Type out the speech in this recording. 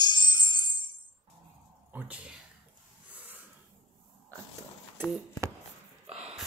Ok. Attendez.